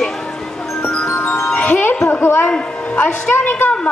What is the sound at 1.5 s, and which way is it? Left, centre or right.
Wind chime, left.